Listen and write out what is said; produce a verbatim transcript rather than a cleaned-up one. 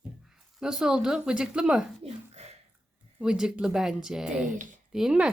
Nasıl oldu? Vıcıklı mı? Yok. Vıcıklı bence. Değil. Değil mi?